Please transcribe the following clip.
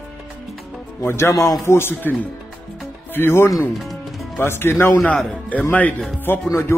Mo jama on fof sutini. Fii honɗun? Parce que nawnaare e mayde fop no.